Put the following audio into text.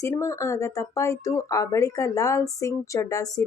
Cinema ಆಗ ತಪ್ಪಾಯ್ತು. ಆ ಬಳಿಕ ಲಾಲ್ ಸಿಂಗ್ ಚಡ್ಡಾ.